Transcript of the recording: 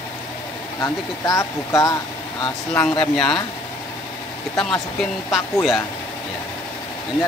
Nanti kita buka selang remnya, kita masukin paku ya. Ya. Ini.